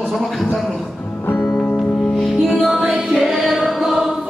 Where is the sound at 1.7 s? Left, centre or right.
Left.